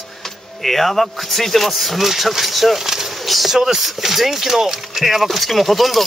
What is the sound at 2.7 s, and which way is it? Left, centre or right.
Speech, centre.